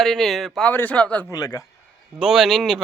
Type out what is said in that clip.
પાવરી સડાવતા જ ભૂલે ગયા. દોવે નીની.